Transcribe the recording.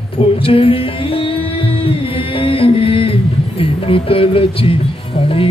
ఓ చెలి నిన్ను తలచి.